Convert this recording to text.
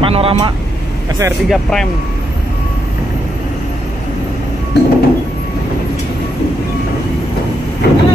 Panorama SR3 Prime.